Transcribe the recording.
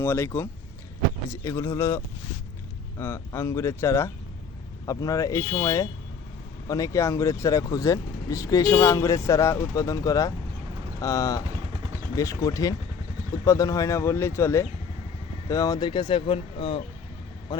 আলাইকুম। এগুলো হলো আঙ্গুরের চারা। আপনারা এই সময়ে অনেকে আঙ্গুরের চারা খুঁজেন, বিশেষ করে এই সময় আঙ্গুরের চারা উৎপাদন করা বেশ কঠিন, উৎপাদন হয় না বললেই চলে। তবে আমাদের কাছে এখন।